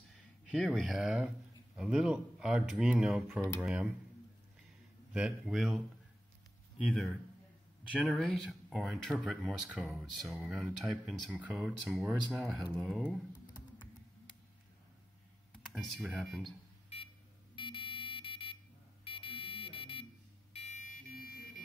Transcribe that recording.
Here we have a little Arduino program that will either generate or interpret Morse code. So we're going to type in some code, some words now, hello, and see what happens.